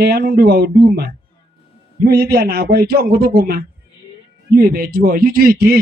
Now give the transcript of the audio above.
Nũndũ wa huduma. Yu yĩthĩa nakwa ĩkyo ngũthũkũma. Yu ĩvetiwa, yu kĩĩ.